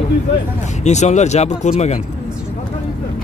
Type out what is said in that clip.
Insonlar jabr ko'rmagan.